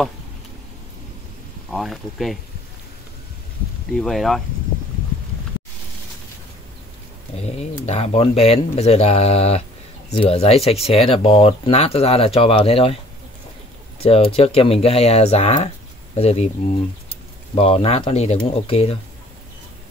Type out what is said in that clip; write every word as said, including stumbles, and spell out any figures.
Rồi, ok. Đi về thôi. Đấy, đã bón bén, bây giờ là rửa giấy sạch sẽ, là bò nát ra là cho vào thế thôi. Trước kia mình cứ hay giá, bây giờ thì bò nát nó đi thì cũng ok thôi.